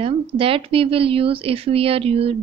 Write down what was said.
That we will use if we are